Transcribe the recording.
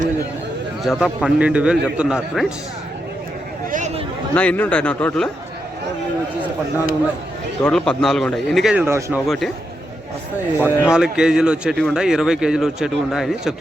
జత 12,000 చెప్తున్నారు ఫ్రెండ్స్. నా ఎన్ని ఉంటాయి నా టోటల్? వచ్చేసి 14 ఉన్నాయి. టోటల్ 14 ఉన్నాయి. ఎన్ని కేజీలు రావచ్చు ఒకటి? వస్తాయి. 14 కేజీలు వచ్చేటివి ఉన్నాయి, 20 కేజీలు వచ్చేటివి ఉన్నాయని చెప్తున్నారు.